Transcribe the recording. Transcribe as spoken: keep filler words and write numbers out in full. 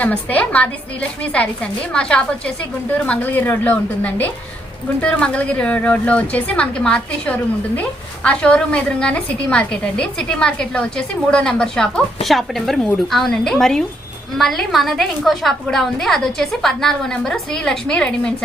నమస్తే, మాది శ్రీలక్ష్మి శారీస్ అండి. మా షాప్ వచ్చేసి గుంటూరు మంగళగిరి రోడ్ లో ఉంటుందండి. గుంటూరు మంగళగిరి రోడ్ లో వచ్చేసి మనకి మారుతి షోరూమ్ ఉంటుంది. ఆ షోరూమ్ ఎదురుగానే సిటీ మార్కెట్ అండి. సిటీ మార్కెట్ లో వచ్చేసి మూడో number shop. Shop number మూడు. అవునండి. మరియు మళ్ళీ మనదే ఇంకో షాప్ కూడా ఉంది. అది వచ్చేసి పద్నాలుగో నెంబరు శ్రీ లక్ష్మి రెడీమేడ్స్.